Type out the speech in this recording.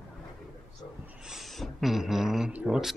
Вот.